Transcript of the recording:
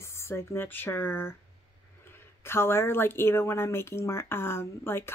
Signature color. Like even when I'm making like